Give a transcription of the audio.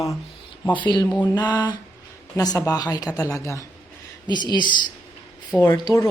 Ma-feel mo na nasa bahay ka talaga. This is for two.